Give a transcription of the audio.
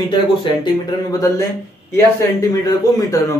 Metre को centimetre में बदल लें या सेंटीमीटर को मीटर में।